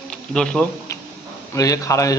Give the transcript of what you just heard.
दोस्तों ये खा रहे हैं।